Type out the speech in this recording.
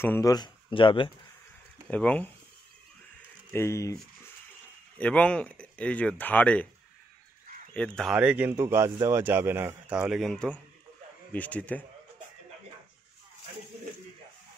সুন্দর যাবে। এবং এই যে ধারে, এর ধারে কিন্তু গাছ দেওয়া যাবে না, তাহলে কিন্তু বৃষ্টিতে।